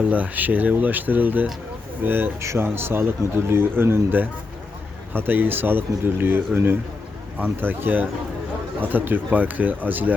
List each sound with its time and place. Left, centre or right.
0.1 s speech: right
2.4 s speech: right